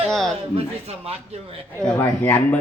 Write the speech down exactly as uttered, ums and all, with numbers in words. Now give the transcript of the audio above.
เออ มันสิสมัครอยู่ไหม แต่ว่าแหนเบิ่ง